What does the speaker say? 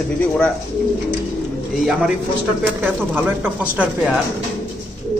Baby. ওরা এই আমার এই ফস্টার পেয়ারটা এত ভালো একটা ফস্টার পেয়ার।